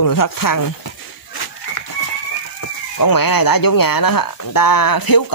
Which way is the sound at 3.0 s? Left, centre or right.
Left.